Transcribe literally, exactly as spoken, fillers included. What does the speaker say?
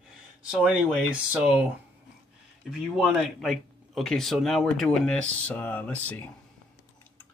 So anyways, so if you wanna, like, okay, so now we're doing this, uh, let's see.